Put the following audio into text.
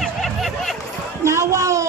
Na wa o.